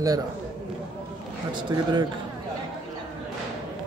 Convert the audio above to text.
Lera. Hartstikke druk.